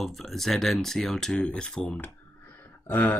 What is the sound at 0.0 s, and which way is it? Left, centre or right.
Speech, centre.